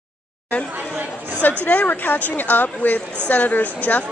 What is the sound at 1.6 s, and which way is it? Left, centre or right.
A woman's voice, left.